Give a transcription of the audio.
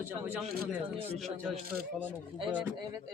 Hocam da tanıyor. Beşiktaş'ta falan okulda. Evet.